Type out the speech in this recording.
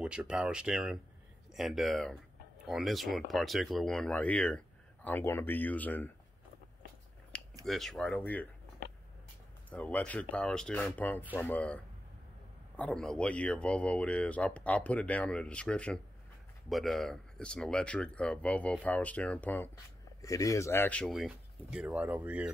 With your power steering. And on this one particular one right here, I'm going to be using this right over here. An electric power steering pump from I don't know what year Volvo it is. I'll put it down in the description, but it's an electric Volvo power steering pump. It is actually, get it right over here.